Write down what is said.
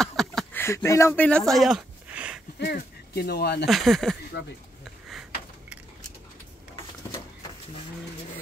Bilang pinasayaw. Kinuha na. Rub it.